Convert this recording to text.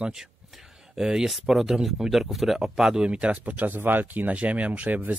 Jest sporo drobnych pomidorków, które opadły mi teraz podczas walki na ziemię. Muszę je